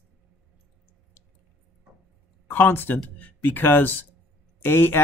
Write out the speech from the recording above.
Constant because AX